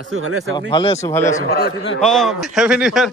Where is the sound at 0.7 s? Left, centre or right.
Centre.